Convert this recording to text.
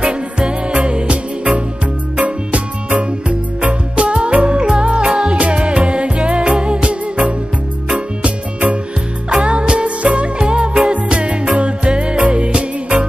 Can say. Whoa, whoa, yeah, yeah. I miss you every single day.